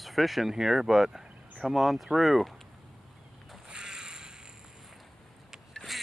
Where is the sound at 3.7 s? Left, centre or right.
Centre.